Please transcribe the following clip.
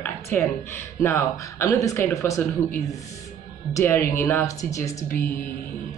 A 10. Now, I'm not this kind of person who is daring enough to just be